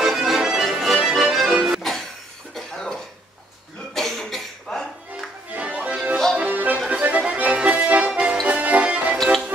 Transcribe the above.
Alors, le premier pas, pied droit.